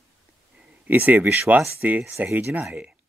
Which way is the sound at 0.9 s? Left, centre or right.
Right.